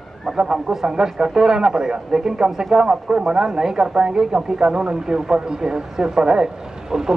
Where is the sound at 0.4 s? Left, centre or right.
Centre.